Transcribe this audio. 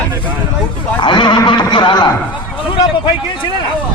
అది రాలా.